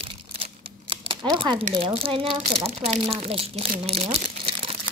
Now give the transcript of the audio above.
I don't have nails right now, so that's why I'm not like using my nails.